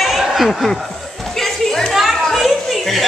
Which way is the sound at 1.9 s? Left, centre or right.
Centre.